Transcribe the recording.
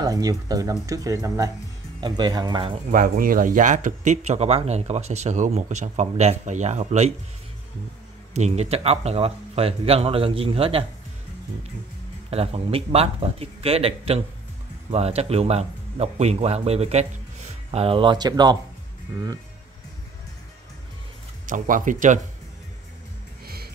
Là nhiều từ năm trước cho đến năm nay. Em về hàng mạng và cũng như là giá trực tiếp cho các bác, nên các bác sẽ sở hữu một cái sản phẩm đẹp và giá hợp lý. Nhìn cái chất ốc này các bác, về gân nó là gân zin hết nha. Đây là phần mid bass và thiết kế đặc trưng và chất liệu màng độc quyền của hãng BBK, loa chép đom. Tổng quan phía trên.